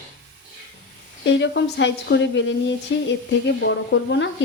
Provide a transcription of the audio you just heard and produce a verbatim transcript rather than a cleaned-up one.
এইরকম সাইজ করে বেলে নিয়েছি, এর থেকে বড় করব না।